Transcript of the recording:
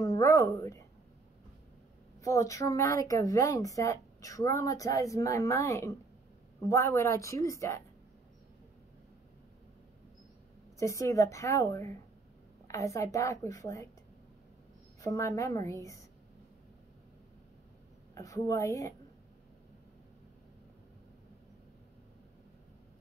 Road full of traumatic events that traumatized my mind. Why would I choose that? To see the power as I back reflect from my memories of who I am.